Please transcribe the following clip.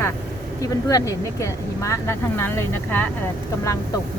ที่เพื่อนๆเห็นนี่คือหิมะนะทั้งนั้นเลยนะคะกำลังตก